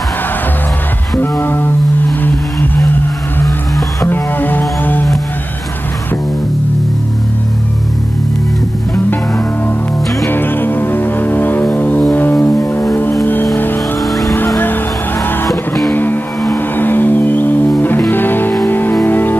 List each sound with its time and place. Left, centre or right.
1.4 s music: left
2.2 s vehicle: left
4.0 s music: left
8.9 s music: left
15.9 s music: left